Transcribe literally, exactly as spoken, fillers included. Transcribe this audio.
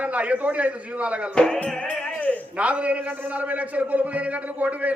అయ్యతోటి ఐదు జీవాల గల్ల. నాలుగు లేని గంటలు నలభై లక్షలు, కొలుపు లేని గంటలు కోటి వేలు.